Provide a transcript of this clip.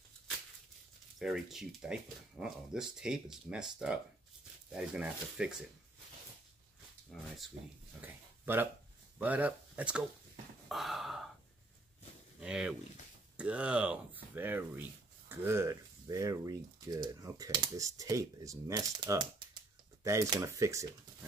Very cute diaper. Uh-oh, this tape is messed up. Daddy's gonna have to fix it. All right, sweetie. Okay, butt up, butt up. Let's go. Ah, there we go. Very good, very good. Okay, this tape is messed up, but Daddy's gonna fix it.